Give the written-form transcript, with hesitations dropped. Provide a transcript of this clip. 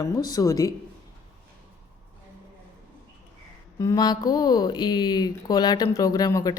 సూది. మాకు ఈ కోలాటం ప్రోగ్రాం ఒకటి.